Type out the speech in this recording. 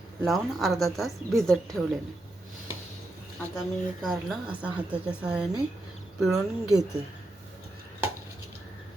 लावून अर्धा तास भिजत ठेवलेलं. आता मी हे कारलं असं हाताच्या सहाय्याने पिळून घेते.